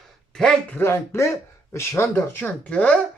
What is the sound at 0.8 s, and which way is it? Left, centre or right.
Speech, left.